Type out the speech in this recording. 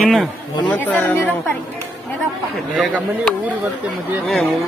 ಹನುಮಂತ. ಮನಿ ಊರಿಗೆ ಬರ್ತೆ ಮದುವೆ.